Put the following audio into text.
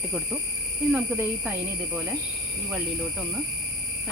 കൊടുത്തു. ഇനി നമുക്കിത് ഈ തൈനെ ഇതേപോലെ ഈ വള്ളിയിലോട്ടൊന്ന്.